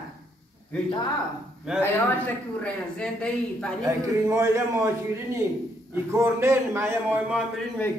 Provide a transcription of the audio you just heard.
هیچ. نه. ایال تکوره، زندگی، پنی. اکری ما یه ماشیرینی. ای کورنر، ما یه مای ما میرین.